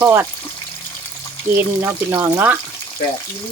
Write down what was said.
อดกินเนาะพี่น้องเนาะ แซ่บ